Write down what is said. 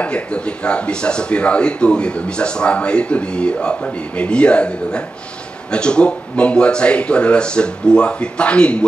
Kaget ketika bisa seviral itu gitu, bisa seramai itu di media gitu kan. Nah, cukup membuat saya itu adalah sebuah vitamin.